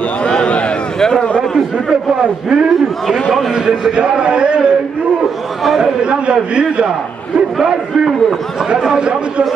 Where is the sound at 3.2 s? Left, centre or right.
Centre.